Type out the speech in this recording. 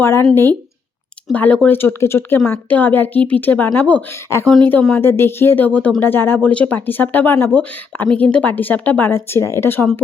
করার নেই, ভালো করে চটকে চটকে মাখতে হবে। আর কী পিঠে বানাবো এখনই তোমাদের দেখিয়ে দেবো। তোমরা যারা বলেছো পাটিসাপটা বানাবো, আমি কিন্তু পাটিসাপটা বানাচ্ছি না, এটা সম্পূর্ণ।